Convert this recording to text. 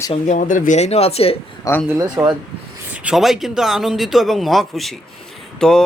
সঙ্গে আমাদের বেআইনও আছে, আলহামদুলিল্লাহ। সবাই কিন্তু আনন্দিত এবং মহা খুশি। তো।